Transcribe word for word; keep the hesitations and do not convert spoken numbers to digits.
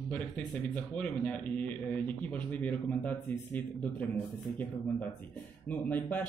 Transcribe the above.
Берегтися від захворювання і які важливі рекомендації слід дотримуватися, яких рекомендацій? Ну, найперше,